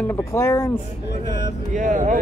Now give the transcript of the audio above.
The McLarens. Yeah.